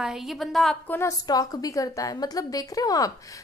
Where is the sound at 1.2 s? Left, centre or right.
Left.